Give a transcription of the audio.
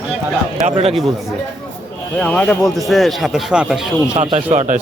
আপনারটা কি বলছে? ভাই, আমারটা বলতেছে 2700, 2800। 2700, 2800।